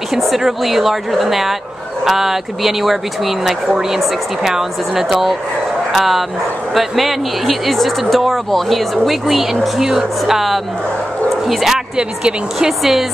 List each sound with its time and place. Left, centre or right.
0.1 s speech: centre
12.0 s a woman's voice: centre
12.5 s speech: centre